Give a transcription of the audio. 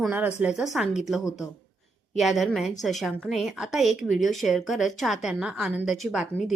होणार असल्याचं सांगितलं होतं. या दरम्यान शशांकने आता एक व्हिडिओ शेअर करत चाहत्यांना आनंदाची बातमी दिली.